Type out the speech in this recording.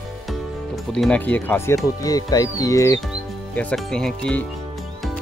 तो पुदीना की ये खासियत होती है, एक टाइप की ये कह सकते हैं कि।